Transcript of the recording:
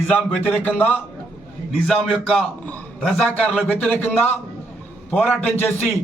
నిజాంకు వ్యతిరేకంగా, నిజాం యొక్క రజాకారులకు వ్యతిరేకంగా పోరాటం చేసి.